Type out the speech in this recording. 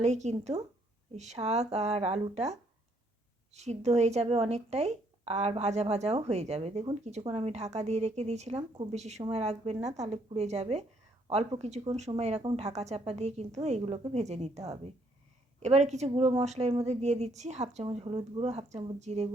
তাহলেই কিন্তু এই শাক আর আলুটা সিদ্ধ হয়ে যাবে অনেকটাই, আর ভাজা ভাজাও হয়ে যাবে। দেখুন কিছুক্ষণ আমি ঢাকা দিয়ে রেখে দিয়েছিলাম, খুব বেশি সময় রাখবেন না, তাহলে পুড়ে যাবে। অল্প কিছুক্ষণ সময় এরকম ঢাকা চাপা দিয়ে কিন্তু এইগুলোকে ভেজে নিতে হবে। এবারে কিছু গুঁড়ো মশলা এর মধ্যে দিয়ে দিচ্ছি, হাফ চামচ হলুদ গুঁড়ো, হাফ চামচ জিরে।